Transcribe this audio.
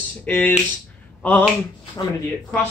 Is, I'm gonna do it. Cross.